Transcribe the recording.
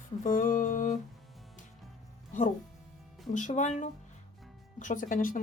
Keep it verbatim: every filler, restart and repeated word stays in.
В гру вишивальну. Якщо це, звісно,